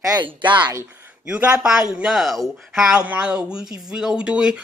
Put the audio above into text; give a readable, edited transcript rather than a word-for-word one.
Hey guys, you guys probably know how Mario Luigi video doing.